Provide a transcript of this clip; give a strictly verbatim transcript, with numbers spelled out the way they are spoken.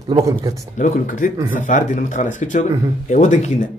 Lama kulmi kartid. Lama kulmi kartid, safaaraddiina mataqaana iska jooga ee waddankiina.